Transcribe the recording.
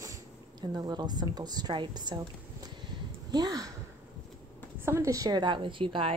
And the little simple stripe. So yeah, so I wanted to share that with you guys.